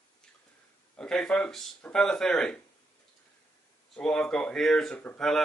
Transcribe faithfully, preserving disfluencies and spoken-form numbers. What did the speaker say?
Okay folks, propeller theory. So what I've got here is a propeller.